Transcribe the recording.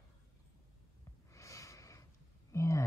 Yeah.